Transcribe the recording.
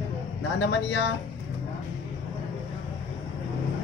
Naa naman iya.